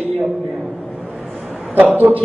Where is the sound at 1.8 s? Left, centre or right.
Right.